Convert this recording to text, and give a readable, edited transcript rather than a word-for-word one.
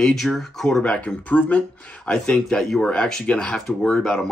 Major quarterback improvement. I think that you are actually going to have to worry about a